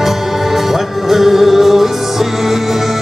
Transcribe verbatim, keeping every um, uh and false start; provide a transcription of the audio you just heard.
When will we see?